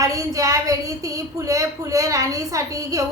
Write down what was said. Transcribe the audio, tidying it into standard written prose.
ज्यावेळी ती फुले फुले राणीसाठी घेऊन.